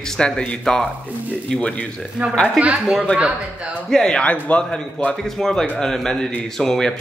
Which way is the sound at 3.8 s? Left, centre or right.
Centre.